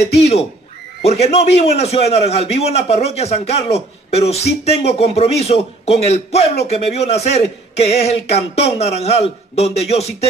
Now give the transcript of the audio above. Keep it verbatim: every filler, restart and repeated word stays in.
Porque no vivo en la ciudad de Naranjal, vivo en la parroquia San Carlos, pero sí tengo compromiso con el pueblo que me vio nacer, que es el cantón Naranjal, donde yo sí tengo.